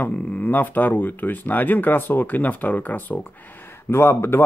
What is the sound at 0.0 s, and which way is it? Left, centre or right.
Speech, centre.